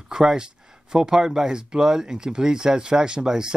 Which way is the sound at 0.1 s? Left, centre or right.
Centre.